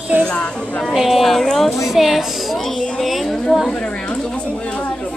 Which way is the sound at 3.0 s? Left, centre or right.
Centre.